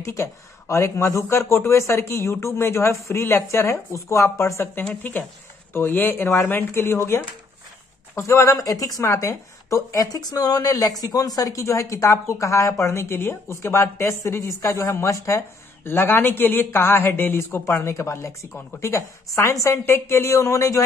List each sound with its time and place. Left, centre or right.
0.0 s speech: left
5.7 s a woman's voice: left
19.9 s speech: left